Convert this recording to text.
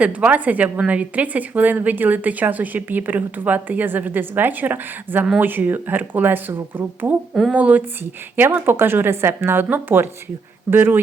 20 або навіть 30 хвилин виділити часу, щоб її приготувати. Я завжди з вечора замочую геркулесову крупу у молоці. Я вам покажу рецепт на одну порцію. Беру